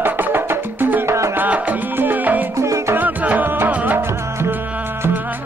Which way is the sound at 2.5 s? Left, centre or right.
Right.